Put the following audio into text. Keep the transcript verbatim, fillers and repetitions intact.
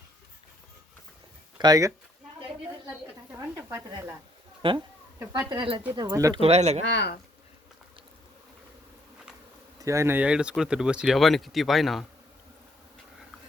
काय ग? पत्र्याला. हा? त्या पत्र्याला तिथं बसत लटकू राहिला का? हा. ते आहे ना, यायलाच कुठं तरी बसली हवा ना, किती पाय ना.